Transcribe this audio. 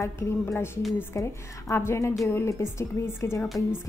Cream blush ही use करें। आप जो है ना जो लिपस्टिक भी इसके जगह पर यूज़।